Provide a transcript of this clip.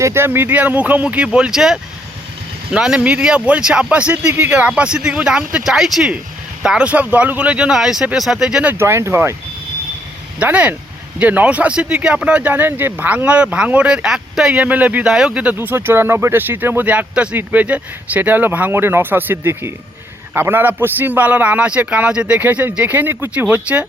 এটা মিডিয়ার মুখোমুখি বলছে, মানে মিডিয়া বলছে আব্বাস সিদ্দিকিকে, আব্বাস সিদ্দিকি বলছে আমি তো চাইছি তারও সব দলগুলো যেন আইএসএফের সাথে যেন জয়েন্ট হয়। জানেন যে নওশাদ সিদ্দিকী, আপনারা জানেন যে ভাঙড়ের একটাই এমএলএ বিধায়ক, যেটা 294টা সিটের মধ্যে একটা সিট পেয়েছে, সেটা হলো ভাঙড়ের নওশাদ সিদ্দিকী। আপনারা পশ্চিমবাংলার আনাচে কানাচে দেখেছেন, যেখানে কিছু হচ্ছে।